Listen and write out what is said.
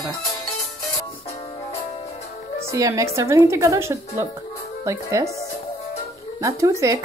See, I mixed everything together. Should look like this. Not too thick.